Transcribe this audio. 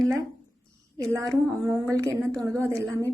எல்லாரும் அவங்கவுங்களுக்கு என்ன தோணுதோ அது எல்லாமே.